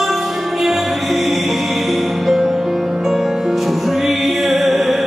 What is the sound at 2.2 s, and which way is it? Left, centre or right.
Music, centre.